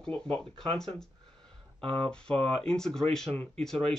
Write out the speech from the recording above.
About the content of integration, iteration.